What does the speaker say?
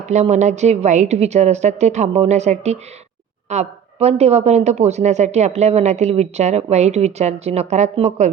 आपल्या मनात जे वाईट विचार असतात ते थांबवण्यासाठी, आपण देवापर्यंत पोहोचण्यासाठी आपल्या मनातील विचार, वाईट विचार, जे नकारात्मक.